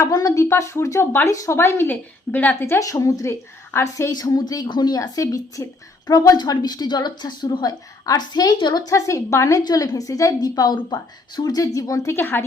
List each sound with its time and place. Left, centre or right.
0.1 s a woman's voice: left
0.4 s a woman's voice: left
2.8 s a woman's voice: left
4.1 s a woman's voice: left
4.7 s speech: left
4.9 s a woman's voice: left
8.0 s a woman's voice: left